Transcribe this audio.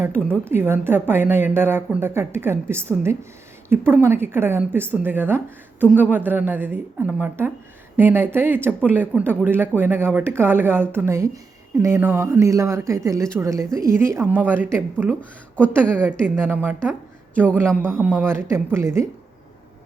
ఇవంతా పైన ఎండ రాకుండా కట్టి కనిపిస్తుంది. ఇప్పుడు మనకి ఇక్కడ కనిపిస్తుంది కదా తుంగభద్ర నది అన్నమాట. నేనైతే చెప్పులు లేకుండా గుడిలోకి పోయినా కాబట్టి కాలు కాలుతున్నాయి. నేను నీళ్ళ వరకు అయితే వెళ్ళి చూడలేదు. ఇది అమ్మవారి టెంపుల్, కొత్తగా కట్టింది అన్నమాట. జోగులాంబ అమ్మవారి టెంపుల్ ఇది.